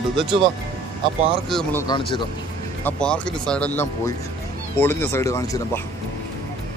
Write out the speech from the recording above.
ദച്ചു വാ, ആ പാർക്ക് നമ്മൾ കാണിച്ചു തരാം. ആ പാർക്കിന്റെ സൈഡെല്ലാം പോയി, പൊളിഞ്ഞ സൈഡ് കാണിച്ചു തരാം. വാ.